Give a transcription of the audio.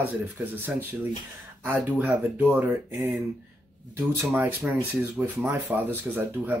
Because essentially I do have a daughter, and due to my experiences with my fathers, because I do have